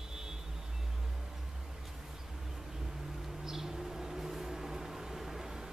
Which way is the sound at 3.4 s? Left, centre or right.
Centre.